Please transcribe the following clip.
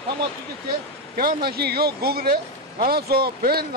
ཚང་མ་ཐུགས་རྗེ་ཆེ། ཁྱེད་རང་ནང་བཞིན་ཡོད་དགོས་ཀྱི་རེད། ང་རང་ཚོ་བོད།